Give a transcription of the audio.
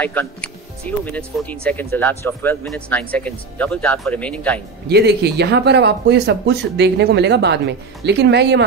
Icon. 0 minutes 14 seconds elapsed of 12 minutes 9 seconds. Double tap for remaining time. ये देखिए यहाँ पर अब आपको ये सब कुछ देखने को मिलेगा बाद में, लेकिन मैं ये